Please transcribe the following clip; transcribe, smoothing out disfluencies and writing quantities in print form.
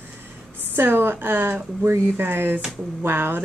So, were you guys wowed